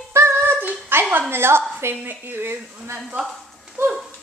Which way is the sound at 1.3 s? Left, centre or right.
Right.